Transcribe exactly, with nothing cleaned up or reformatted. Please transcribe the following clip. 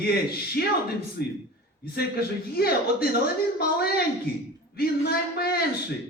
Є ще один син? Єсей каже, є один, але він маленький, він найменший.